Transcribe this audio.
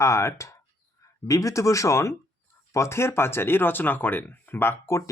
8, Bibhutibhushan Pather Panchali রচনা করেন। বাক্যটি।